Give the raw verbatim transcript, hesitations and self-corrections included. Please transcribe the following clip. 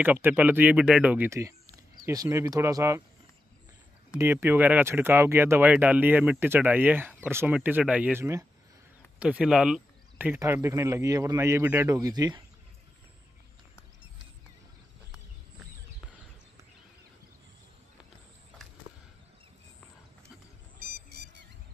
एक हफ्ते पहले तो ये भी डेड हो गई थी। इसमें भी थोड़ा सा D A P वगैरह का छिड़काव किया, दवाई डाली है, मिट्टी चढ़ाई है, परसों मिट्टी चढ़ाई है इसमें, तो फिलहाल ठीक ठाक दिखने लगी है, वरना ये भी डेड हो गई थी।